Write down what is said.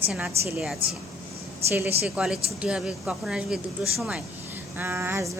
না ছেলে আছে। ছেলে সে কলেজ ছুটি হবে কখন আসবে? 2টোর সময়। হাজব্যান্ড।